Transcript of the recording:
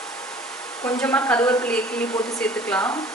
கொஞ்சமாக கருவேப்பிலையை கிள்ளி போட்டு சேர்த்துக்கலாம்.